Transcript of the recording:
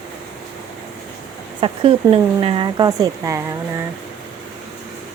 สักคืบหนึ่งนะคะก็เสร็จแล้วนะ